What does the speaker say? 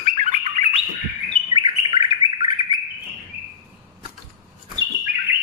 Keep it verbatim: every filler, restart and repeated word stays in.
(no speech)